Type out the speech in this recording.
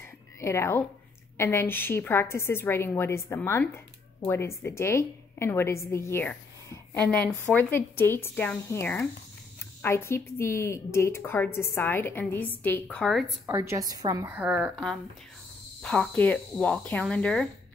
it out. And then she practices writing what is the month, what is the day, and what is the year. And then for the date down here, I keep the date cards aside, and these date cards are just from her pocket wall calendar.